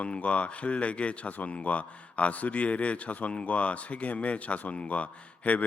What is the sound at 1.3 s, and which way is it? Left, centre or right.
A man's voice, left.